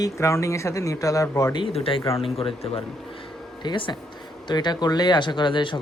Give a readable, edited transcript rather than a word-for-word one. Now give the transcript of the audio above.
গ্রাউন্ডিংয়ের সাথে নিউট্রাল আর বডি দুটাই গ্রাউন্ডিং করে দিতে পারেন, ঠিক আছে? তো এটা করলেই আশা করা যায়।